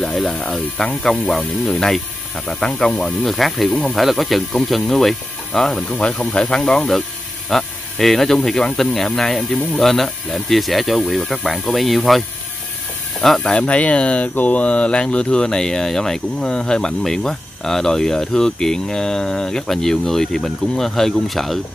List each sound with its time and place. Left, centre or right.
0.0 s speech: centre
2.6 s speech: centre
3.0 s speech: centre
5.9 s speech: left; by 12.3 s centre
13.4 s speech: centre